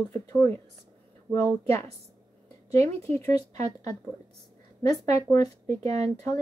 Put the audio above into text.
Victorians. Well, guess. Jamie Teacher's Pet Edwards. Miss Beckworth began telling.